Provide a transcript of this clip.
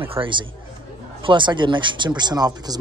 Crazy. Plus, I get an extra 10% off because